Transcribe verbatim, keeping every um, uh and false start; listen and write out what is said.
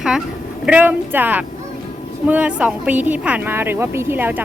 คะเริ่มจาก เมื่อ สอง ปีที่ผ่านมาหรือว่าปีที่แล้วจำ